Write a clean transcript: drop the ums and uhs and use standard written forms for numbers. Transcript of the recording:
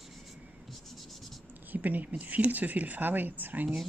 Hier bin ich mit viel zu viel Farbe jetzt reingegangen.